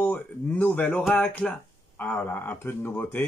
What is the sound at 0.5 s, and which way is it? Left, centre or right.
Speech, left.